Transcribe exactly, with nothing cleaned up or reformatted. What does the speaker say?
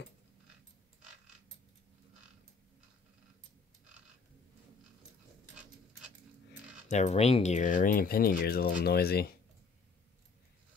That ring gear, ring and pinion gear is a little noisy.